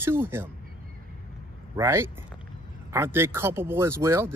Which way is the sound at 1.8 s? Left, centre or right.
Centre.